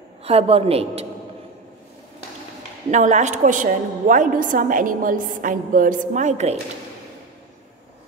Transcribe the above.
Hibernate. Now last question, why do some animals and birds migrate?